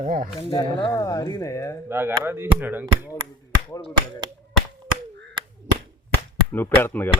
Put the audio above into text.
నాకు అర తీసినాడు. నొప్పి పెడుతుంది కదా.